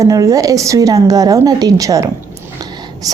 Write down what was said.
SV Rangarao నటించారు.